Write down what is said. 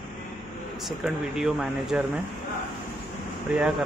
Second video manager में। और यह।